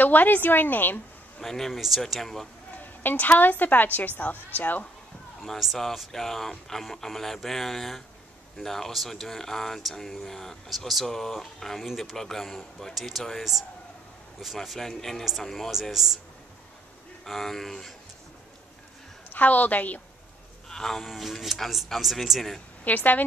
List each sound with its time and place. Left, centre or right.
0.0 s a woman's voice: left
1.4 s speech: centre
2.8 s a woman's voice: left
5.4 s speech: centre
17.2 s speech: centre
19.3 s a woman's voice: left
20.7 s speech: centre
22.8 s a woman's voice: left